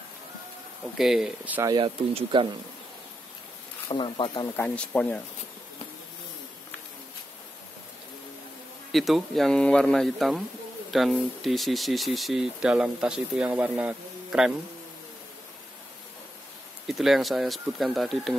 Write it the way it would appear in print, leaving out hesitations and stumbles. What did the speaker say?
Oke, saya tunjukkan penampakan kain sponnya. Itu yang warna hitam, dan di sisi-sisi dalam tas itu yang warna krem. Itulah yang saya sebutkan tadi.